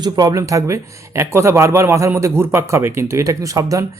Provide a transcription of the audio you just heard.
কিছু প্রবলেম থাকবে, এক কথা বারবার মাথার মধ্যে ঘুরপাক খাবে, কিন্তু এটা কিন্তু সাবধান।